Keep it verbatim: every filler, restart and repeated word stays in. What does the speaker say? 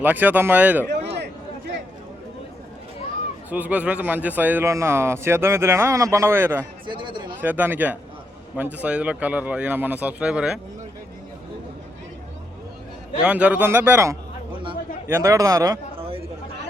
లక్ష తొంభై ఐదు. చూసుకోవచ్చు ఫ్రెండ్స్, మంచి సైజులో ఉన్న సేద్యం ఎద్దులేనా మన బండ పోయారా? సేద్దానికే. మంచి సైజులో, కలర్. ఈయన మన సబ్స్క్రైబరే. ఏమైనా జరుగుతుందా బేరం? ఎంత కడుతున్నారు?